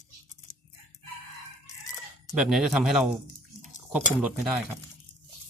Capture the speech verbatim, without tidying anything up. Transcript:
แบบนี้จะทำให้เรา ควบคุมรถไม่ได้ครับ